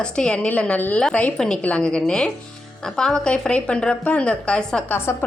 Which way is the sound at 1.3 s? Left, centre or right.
Centre.